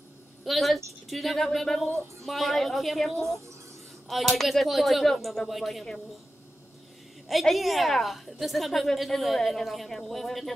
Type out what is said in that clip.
You guys do not remember my camper? You guys probably don't remember my camper. And yeah, this time we have internet in our camper. We have internet.